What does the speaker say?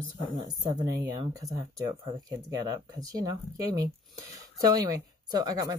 Appointment at 7 a.m. because I have to do it before the kids get up because, you know, yay me. So anyway, so I got my